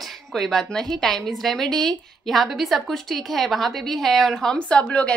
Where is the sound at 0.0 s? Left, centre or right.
Centre.